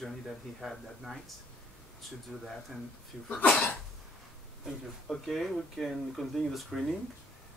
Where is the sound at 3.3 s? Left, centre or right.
Left.